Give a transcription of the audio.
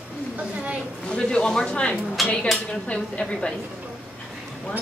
Okay. I'm going to do it one more time. Okay, you guys are going to play with everybody.